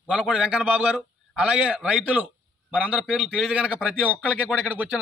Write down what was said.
గొల్లకోడి వెంకన్న బాబు గారు, అలాగే రైతులు, మరి అందరి పేర్లు తెలియదు కనుక ప్రతి ఒక్కరికి కూడా ఇక్కడికి వచ్చిన.